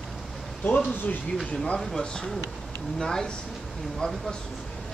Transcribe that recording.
Todos os rios de Nova Iguaçu nascem em Nova Iguaçu.